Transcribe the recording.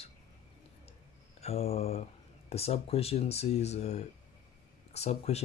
The sub question says, sub question.